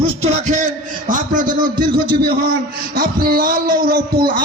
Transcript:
সুস্থ রাখেন, আপনারা যেন দীর্ঘজীবী হন। আপনার আল্লাহ রব্বুল।